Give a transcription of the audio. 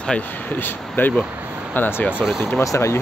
はい、だいぶ話がそれてきましたが、